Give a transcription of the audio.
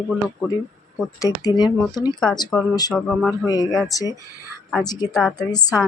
করি। প্রত্যেক দিনের মতনই কাজকর্ম সব আমার হয়ে গেছে। আজকে তাড়াতাড়ি স্নান।